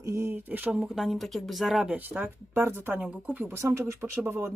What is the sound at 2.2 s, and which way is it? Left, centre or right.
Speech, right.